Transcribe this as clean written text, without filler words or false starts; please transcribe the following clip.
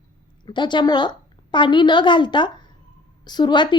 त्याच्यामुळं पाणी न घालता सुरुवातीला.